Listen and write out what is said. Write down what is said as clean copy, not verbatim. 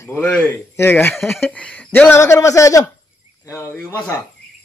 Boleh. Iya kan? Jom lah makan rumah saya, jom. Ya, yuk masak.